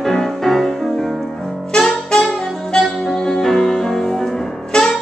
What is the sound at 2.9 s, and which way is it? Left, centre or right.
Music, centre.